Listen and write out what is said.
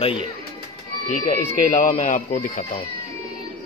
ही है, ठीक है। इसके अलावा मैं आपको दिखाता हूँ।